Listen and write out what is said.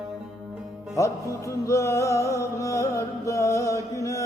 Harput'un dağlarında.